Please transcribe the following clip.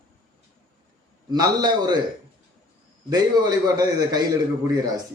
நல்ல ஒரு தெய்வ வழிபாட்டை இதை கையில் எடுக்கக்கூடிய ராசி.